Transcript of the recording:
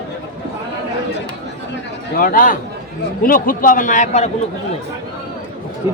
জোড়াটা কোনো খুঁত পাবেন না, একবারে কোনো খুঁত নেই।